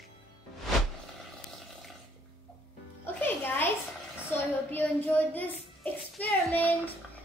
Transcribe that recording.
Okay guys, so I hope you enjoyed this experiment.